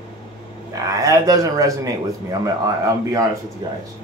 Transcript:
Nah, that doesn't resonate with me. I'm gonna be honest with you guys.